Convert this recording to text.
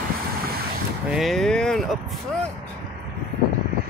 And up front.